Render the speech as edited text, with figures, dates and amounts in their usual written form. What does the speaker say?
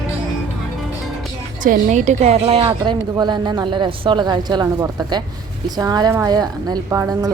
Chennai to Kerala യാത്രയും ഇതുപോലെ തന്നെ നല്ല രസമുള്ള കാഴ്ചകളാണ് പുറത്തൊക്കെ. വിശാലമായ നെൽപ്പാടങ്ങളും.